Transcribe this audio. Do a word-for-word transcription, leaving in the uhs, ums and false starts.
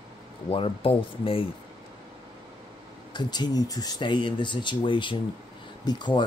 One or both may continue to stay in the situation because